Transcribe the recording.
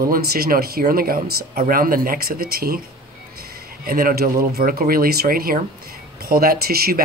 Little incision out here in the gums, around the necks of the teeth, and then I'll do a little vertical release right here. Pull that tissue back.